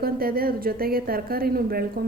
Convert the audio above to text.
ಇದೆ, ಅದ್ರ ಜೊತೆಗೆ ತರಕಾರಿನೂ ಬೆಳ್ಕೊಬೇಕು.